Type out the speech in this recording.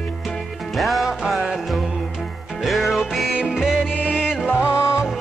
Now I know there'll be many long.